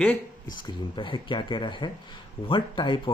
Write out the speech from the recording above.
Screen पे है। क्या कह रहा है, what type.